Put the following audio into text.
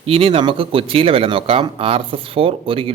ഇനി നമുക്ക് കൊച്ചിയിലെ വില നോക്കാം. RSS 4 ഒരു